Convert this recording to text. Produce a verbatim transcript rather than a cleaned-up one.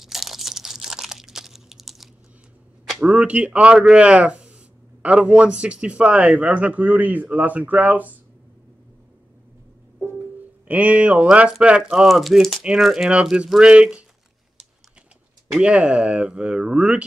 Rookie autograph out of one sixty-five, Arizona Coyotes, Lawson Crouse. And last pack of this inner and of this break, we have rookie.